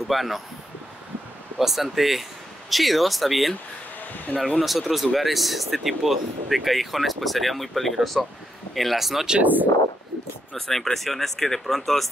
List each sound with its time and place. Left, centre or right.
0.1 s speech: centre
1.6 s speech: centre
4.3 s speech: left
4.6 s speech: centre
9.4 s speech: right
10.5 s speech: centre